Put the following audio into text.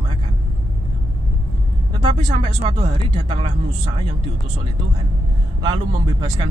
Makan. Tetapi sampai suatu hari datanglah Musa yang diutus oleh Tuhan, lalu membebaskan.